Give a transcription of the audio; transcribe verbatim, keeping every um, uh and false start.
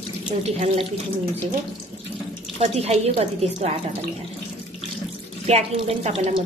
रोटी खानलाई पिठो मुछेको कति खाइयो कति त्यस्तो आटा त ल्याएर। प्याकिङ पनि तपाईँलाई म।